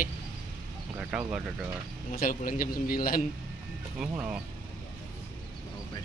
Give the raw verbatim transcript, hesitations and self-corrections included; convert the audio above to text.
Nggak tahu, nggak ada. Masalah pulang jam sembilan. Oh, no.